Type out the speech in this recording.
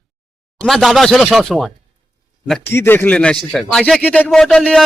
আমার দাদা ছিল সব সময়। না, কি দেখলেন এসে তাই? আইসে কি দেখবো, ওটা নিয়ে।